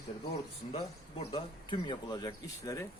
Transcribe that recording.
Doğrultusunda burada tüm yapılacak işleri